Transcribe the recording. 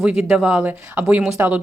Ви віддавали, або йому стало.